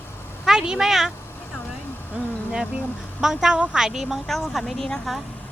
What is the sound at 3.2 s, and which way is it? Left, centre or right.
Speech, centre.